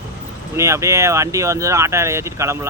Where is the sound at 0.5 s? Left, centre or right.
Centre.